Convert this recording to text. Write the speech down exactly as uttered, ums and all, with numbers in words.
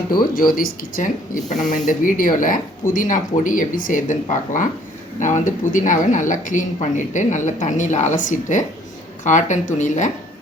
To Jothi's kitchen. இப்போ நம்ம இந்த வீடியோவில் புதினா பொடி எப்படி செய்யுதுன்னு பார்க்கலாம். நான் வந்து புதினாவை நல்லா க்ளீன் பண்ணிவிட்டு, நல்லா தண்ணியில் அலசிட்டு, காட்டன் துணியில்.